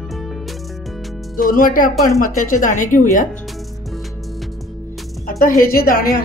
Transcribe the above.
2 वाटे आपण मक्याचे दाणे घेऊयात. आता हे जे दाणे